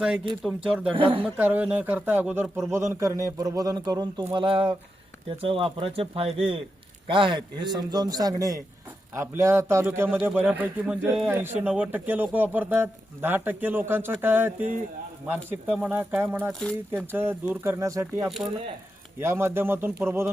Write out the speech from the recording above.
आहे की तुमच्यावर दंडात्मक कारवाई न करता अगोदर प्रबोधन करणे, प्रबोधन करून तुम्हाला त्याचं वापराचे फायदे काय आहेत हे समजावून सांगणे. आपल्या तालुक्यामध्ये बऱ्यापैकी म्हणजे 80-90% लोक वापरतात. 10% लोकांचं काय ती मानसिकता म्हणा, काय म्हणा, ती त्यांचं दूर करण्यासाठी आपण या माध्यमातून प्रबोधन.